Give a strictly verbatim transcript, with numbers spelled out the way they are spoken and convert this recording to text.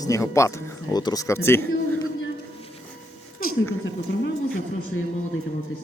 Снігопад у Трускавці. третього грудня на свою концертну програму запрошує молодий талановитий.